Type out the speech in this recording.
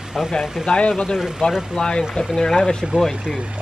Okay, because I have other butterfly and stuff in there, and I have a Shibui too.